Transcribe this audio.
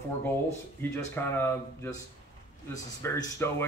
Four goals. He just kind of just, this is very stoic.